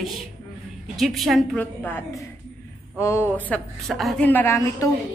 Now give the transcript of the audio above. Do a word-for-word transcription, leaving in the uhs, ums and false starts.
Egyptian fruit bat. Oh, sa, sa atin marami to.